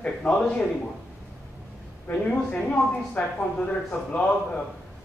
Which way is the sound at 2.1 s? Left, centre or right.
Left.